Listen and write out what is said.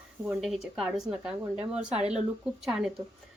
गोंडे ह्याचे काढूच नका, गोंड्यामुळे साडीला लुक खूप छान येतो.